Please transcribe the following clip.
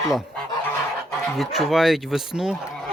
Відчувають весну.